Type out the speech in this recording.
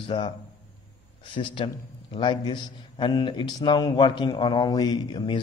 The system like this, and it's now working on only.